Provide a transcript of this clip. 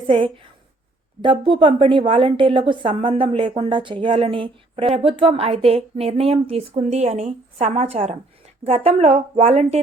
డబ్బు పంపిణీ వాలంటీర్లకు సంబంధం లేకుండా చేయాలని ప్రభుత్వం అయితే నిర్ణయం తీసుకుంది అని సమాచారం. గతంలో వాలంటీర్.